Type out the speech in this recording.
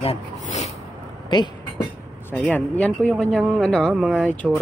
Yan. Okay. So, yan. Yan po yung kanyang ano, mga itsura.